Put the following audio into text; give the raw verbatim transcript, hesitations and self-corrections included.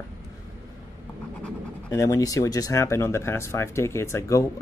And then when you see what just happened on the past five tickets, like go.